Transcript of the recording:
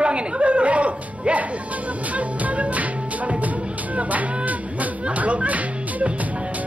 Pulang ini. Ya. Ya. Gimana itu? Coba. Halo.